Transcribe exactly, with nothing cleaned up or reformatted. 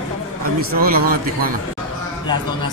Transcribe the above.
Administrador de la aduana de Tijuana. Las donaciones.